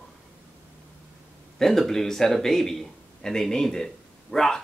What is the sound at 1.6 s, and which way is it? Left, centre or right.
A man's voice, centre.